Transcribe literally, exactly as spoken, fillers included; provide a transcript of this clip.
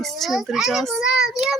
Biz çıldıracağız. Bunu alıyor.